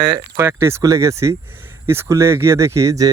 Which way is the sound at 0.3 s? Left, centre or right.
Centre.